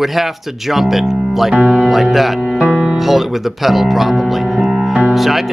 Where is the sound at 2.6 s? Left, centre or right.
Centre.